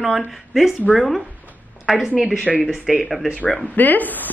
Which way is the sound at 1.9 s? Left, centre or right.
Centre.